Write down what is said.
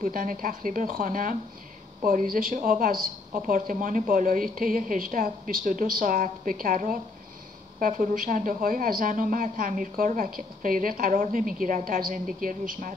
بودن تخریب خانه‌ام با ریزش آب از آپارتمان بالایی طی 18-22 ساعت به کرات و فروشنده های از زن و مرد، تعمیرکار و غیره قرار نمی‌گیرد در زندگی روزمره.